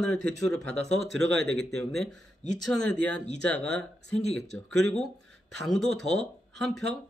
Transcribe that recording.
대출을 받아서 들어가야 되기 때문에 2천에 대한 이자가 생기겠죠. 그리고 당도 더 한 평